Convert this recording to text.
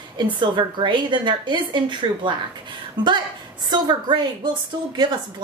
in silver gray than there is in true black. But silver gray will still give us black.